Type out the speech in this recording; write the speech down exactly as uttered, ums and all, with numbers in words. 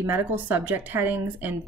Medical subject headings in